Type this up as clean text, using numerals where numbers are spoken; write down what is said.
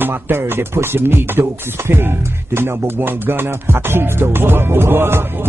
My third, they pushing me, Dukes is P. The number one gunner, I keep those what.